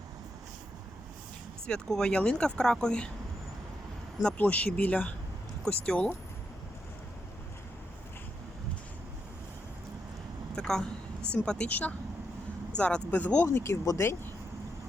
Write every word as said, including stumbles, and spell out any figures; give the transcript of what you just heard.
Святкова ялинка в Кракові на площі біля костьолу. Така симпатична. Зараз без вогників, бо день.